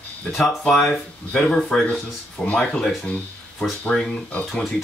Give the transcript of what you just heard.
The top 5 vetiver fragrances for my collection for spring of